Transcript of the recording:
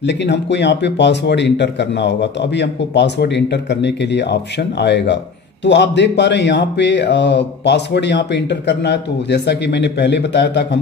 लेकिन हमको यहाँ पे पासवर्ड इंटर करना होगा। तो अभी हमको पासवर्ड इंटर करने के लिए ऑप्शन आएगा। तो आप देख पा रहे हैं यहाँ पे पासवर्ड यहाँ पे इंटर करना है। तो जैसा कि मैंने पहले बताया था, हम